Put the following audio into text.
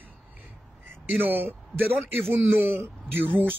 You know, they don't even know the rules.